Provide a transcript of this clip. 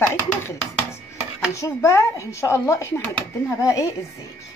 بتاعتنا خلصت. هنشوف بقى ان شاء الله إحنا هنقدمها بقى إيه إزاي.